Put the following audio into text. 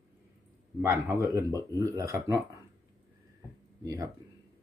บ้านเขาก็เอิ้นบักอึแล้วครับเนาะ นี่ครับ